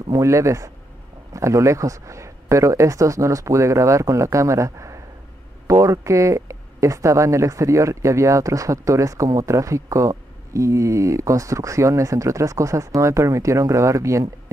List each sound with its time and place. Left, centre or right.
0.1 s speech: right